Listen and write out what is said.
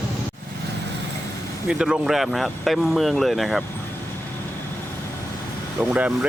มีแต่โรงแรมนะฮะเต็มเมืองเลยนะครับ โรงแรม